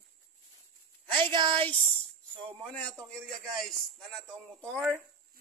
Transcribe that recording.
Hi guys! So mo na atong area guys. Na atong motor.